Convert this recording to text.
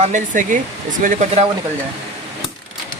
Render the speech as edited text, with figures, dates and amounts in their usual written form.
जिससे कि इसमें जो कचरा वो निकल जाए।